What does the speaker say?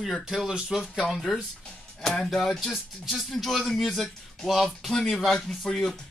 Your Taylor Swift calendars, and just enjoy the music. We'll have plenty of action for you.